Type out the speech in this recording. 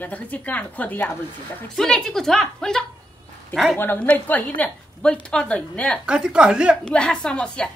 देखै छी कान खोदियाबै छै, देखै छी। सुनै छी कुछ हुन्छ? नहि कही ने, बैठ दै ने। कथी कहलिए? वएह समस्या।